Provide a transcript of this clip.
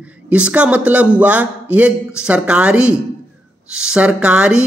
इसका मतलब हुआ ये सरकारी